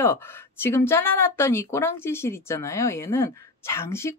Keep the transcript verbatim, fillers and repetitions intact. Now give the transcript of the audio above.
지금 잘라놨던 이 꼬랑지실 있잖아요. 얘는 장식